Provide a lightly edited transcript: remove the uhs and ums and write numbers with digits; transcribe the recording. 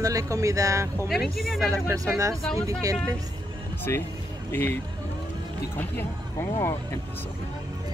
Dándole comida homeless a las personas indigentes. Sí. ¿Y cómo empezó?